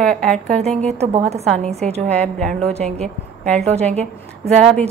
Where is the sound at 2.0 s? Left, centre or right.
Centre.